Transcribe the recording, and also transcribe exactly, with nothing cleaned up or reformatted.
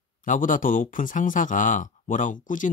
나보다 더 높은 상사가 뭐라고 꾸짖.